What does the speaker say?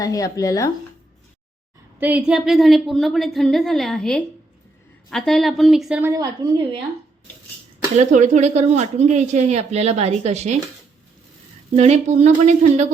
आहे आपल्याला. तर इथे आपले धणे पूर्णपणे थंड झाले आहे. आता याला आपण मिक्सरमध्ये वाटून घेऊया. त्याला थोडे थोडे करून वाटून घ्यायचे आहे आपल्याला बारीक असे. धणे पूर्णपणे थंड.